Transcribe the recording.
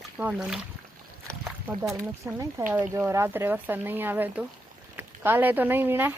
વાંધો નહીં, વધારે નુકસાન નહીં થાય. હવે જો રાત્રે વરસાદ નહીં આવે તો કાલે તો નહીં વીણાય.